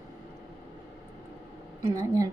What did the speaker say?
എന്നാൽ ഞാൻ.